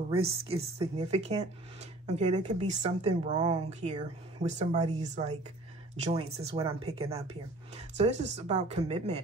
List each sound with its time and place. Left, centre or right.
0.1 s speech: centre